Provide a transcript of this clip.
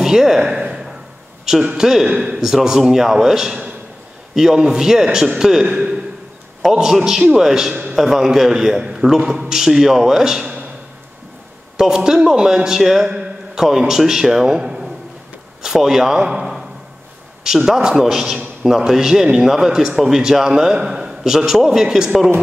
Wie, czy ty zrozumiałeś i On wie, czy ty odrzuciłeś Ewangelię lub przyjąłeś, to w tym momencie kończy się twoja przydatność na tej ziemi. Nawet jest powiedziane, że człowiek jest porównany.